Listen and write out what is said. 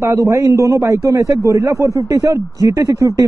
बता दूं भाई, इन दोनों बाइकों में से गोरिल्ला 450 से और GT 650।